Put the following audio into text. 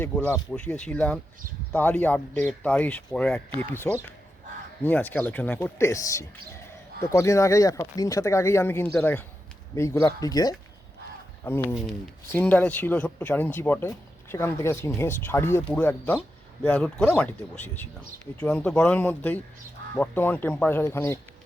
গোলাপ বসিয়েছিলাম, তারই আপডেট, তারই পরে একটি এপিসোড নিয়ে আজকে আলোচনা করতে এসেছি। তো কদিন আগেই, 3 সাতেক আগেই আমি কিন্তু এই গোলাপটিকে আমি সিন্ডারে ছিল ছোট্ট 4 ইঞ্চি পটে, সেখান থেকে হেঁস ছাড়িয়ে পুরো একদম বেয়ারুট করে মাটিতে বসিয়েছিলাম। এই চূড়ান্ত গরমের মধ্যেই বর্তমান টেম্পারেচার এখানে।